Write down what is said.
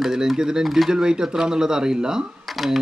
ഇതിൽ എനിക്കിതിന്റെ individual wait എത്ര എന്നുള്ളത് അറിയില്ല.